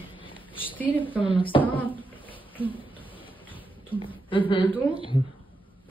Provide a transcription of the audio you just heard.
Четыре, потом она встала. Ту, ту, ту.